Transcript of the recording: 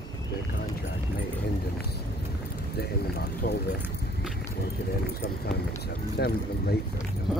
Their contract may end in the end of October, or it could end sometime in September, late September.